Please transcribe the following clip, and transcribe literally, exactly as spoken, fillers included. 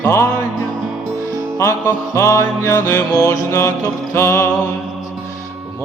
Кохання, а кохання не можна топтать.